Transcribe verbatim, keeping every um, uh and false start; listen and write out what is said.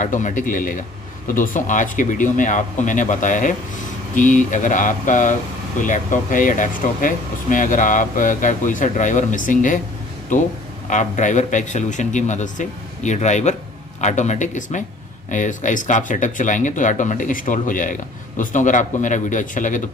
Automatic ले लेगा। तो दोस्तों आज के वीडियो में आपको मैंने बताया है कि अगर आपका कोई लैपटॉप है या डेस्कटॉप है, उसमें अगर आपका कोई सा ड्राइवर मिसिंग है तो आप driver pack solution की मदद से ये ड्राइवर ऑटोमेटिक इसमें इसका इसका आप सेटअप चलाएंगे तो ऑटोमेटिक इंस्टॉल हो जाएगा। दोस्तों अगर आपको मेरा वीडियो अच्छा लगे तो।